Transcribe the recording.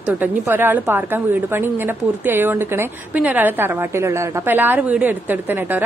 കേട്ടോ. ഇനിയിപ്പോ ഒരാൾ പാർക്കാൻ വീട് പണി ഇങ്ങനെ പൂർത്തിയായോണ്ടിരിക്കണേ, പിന്നെ ഒരാൾ തറവാട്ടിലുള്ള കേട്ടോ. അപ്പൊ എല്ലാവരും വീട് എടുത്തെടുത്തന്നെ കേട്ടോ.